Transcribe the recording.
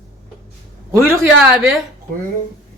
Kuyruk yağı abi. Kuyruk.